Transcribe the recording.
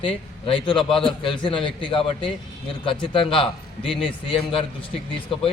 రైతుల బాధలు తెలిసిన వ్యక్తి కాబట్టి మీరు ఖచ్చితంగా దీన్ని సీఎం గారి దృష్టికి తీసుకుపోయి.